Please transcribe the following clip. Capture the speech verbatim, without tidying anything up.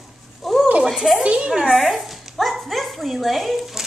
Ooh, Give it to his, hers. What's this, Lily?